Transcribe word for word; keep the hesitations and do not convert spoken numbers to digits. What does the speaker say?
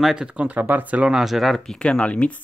United kontra Barcelona, Gerard Piqué na limitce.